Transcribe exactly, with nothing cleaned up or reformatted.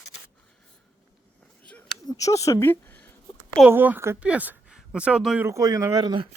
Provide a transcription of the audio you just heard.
Що собі? Ого, капець. Ну, це одною рукою, напевно.